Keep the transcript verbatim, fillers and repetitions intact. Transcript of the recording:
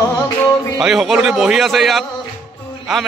বাকী সকলোতে বহি আছে ইয়াত।